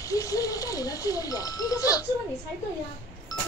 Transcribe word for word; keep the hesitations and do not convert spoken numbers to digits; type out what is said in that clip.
几时轮到你来质问我？应该是我质问你才对呀。